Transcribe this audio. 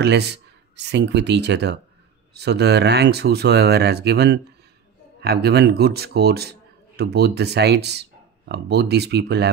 Less sync with each other. So the ranks whosoever has given have given good scores to both the sides. Both these people have.